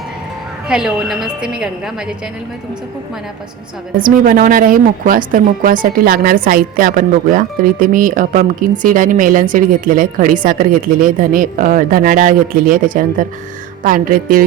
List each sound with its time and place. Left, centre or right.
0.7 s a woman's voice: centre
4.0 s a woman's voice: right